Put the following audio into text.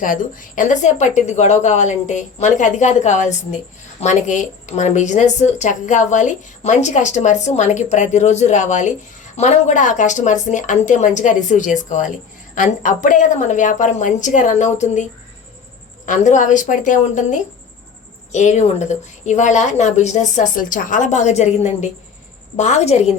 కాదు. ఎంతసేపు పట్టింది గొడవ కావాలంటే? మనకి అది కాదు కావాల్సింది. మనకి మన బిజినెస్ చక్కగా అవ్వాలి, మంచి కస్టమర్స్ మనకి ప్రతిరోజు రావాలి, మనం కూడా ఆ కస్టమర్స్ని అంతే మంచిగా రిసీవ్ చేసుకోవాలి. అప్పుడే కదా మన వ్యాపారం మంచిగా రన్ అవుతుంది. అందరూ ఆవేశపడితే ఉంటుంది, ఏమీ ఉండదు. ఇవాళ నా బిజినెస్ అసలు చాలా బాగా జరిగిందండి, బాగా జరిగింది.